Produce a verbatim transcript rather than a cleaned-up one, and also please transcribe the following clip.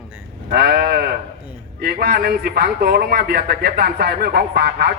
เออ อีกว่าหนึ่งสิฝังตัวลงมาเบียดตะเข็บด้านซ้ายมือของฝ่าขาว